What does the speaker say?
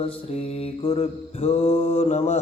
ಶ್ರೀ ಗುರುಭ್ಯೋ ನಮಃ.